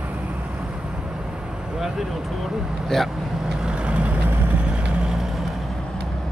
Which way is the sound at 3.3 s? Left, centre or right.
Centre.